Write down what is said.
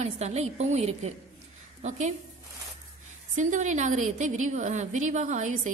ஆப்கானிஸ்தான்ல இப்பவும் இருக்கு. ஓகே, சிந்துவெளி நாகரிகத்தை விரிவாக ஆய்வு.